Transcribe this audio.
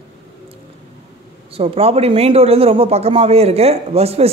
So property main ரோட்லேருந்து ரொம்ப பக்கமாகவே இருக்குது. பஸ்.